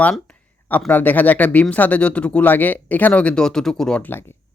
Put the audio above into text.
আপনার দেখা যায় একটা বিম ছাদে যতটুকু লাগে, এখানেও কিন্তু অতটুকু রড লাগে।